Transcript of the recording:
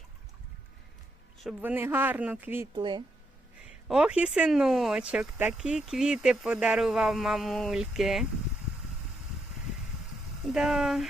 Щоб вони гарно квітли. Ох і синочок, такі квіти подарував мамульки. Да.